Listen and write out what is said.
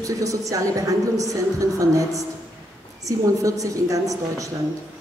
Psychosoziale Behandlungszentren vernetzt, 47 in ganz Deutschland.